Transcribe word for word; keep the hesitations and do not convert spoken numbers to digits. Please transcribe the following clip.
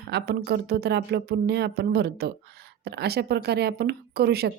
आपण करतो तर आपलं पुण्य आपण भरतो. तर अशा प्रकारे आपण करू शकतो.